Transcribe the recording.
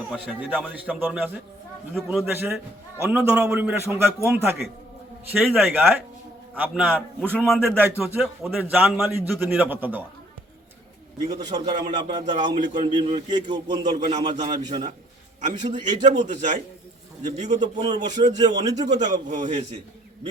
পাশে আছে। এটা আমাদের ইসলাম ধর্মে আছে। যদি কোনো দেশে অন্য ধর্মাবলম্বীরা সংখ্যায় কম থাকে, সেই জায়গায় আপনার মুসলমানদের দায়িত্ব হচ্ছে ওদের জান মাল ইজ্জতের নিরাপত্তা দেওয়া। বিগত সরকার আমরা, আপনারা যারা আওয়ামী লীগ করেন, বিএনপি, কে কেউ কোন দল করেন আমার জানার বিষয় না। আমি শুধু এইটা বলতে চাই যে বিগত 15 বছরের যে অনৈতিকতা হয়েছে।